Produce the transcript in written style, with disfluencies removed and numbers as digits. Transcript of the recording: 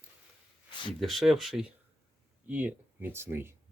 І дешевший, і міцний.